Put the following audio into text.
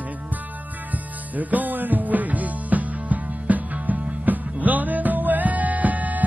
They're going away, running away.